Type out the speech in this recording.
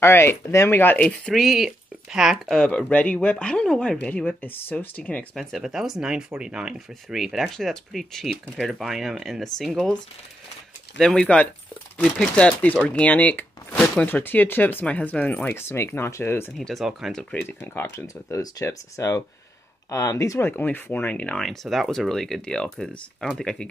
All right, then we got a 3-pack of Reddi-wip. I don't know why Reddi-wip is so stinking expensive, but that was $9.49 for 3. But actually, that's pretty cheap compared to buying them in the singles. Then we picked up these organic Kirkland tortilla chips. My husband likes to make nachos, and he does all kinds of crazy concoctions with those chips. So these were like only $4.99, so that was a really good deal because I don't think I could